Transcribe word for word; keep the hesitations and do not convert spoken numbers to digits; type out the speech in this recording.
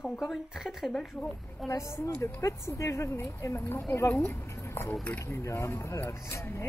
Encore une très très belle journée. On a fini le petit déjeuner et maintenant on va où? Au Buckingham Palace.